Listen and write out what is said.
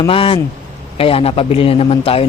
Naman. Kaya napabili na naman tayo.